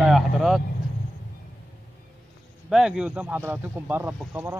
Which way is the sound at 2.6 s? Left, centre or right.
Centre.